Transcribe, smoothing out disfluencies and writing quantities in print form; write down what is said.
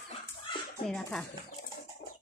นี่นะคะ